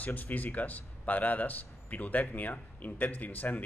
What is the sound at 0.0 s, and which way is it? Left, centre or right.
A man's voice, left.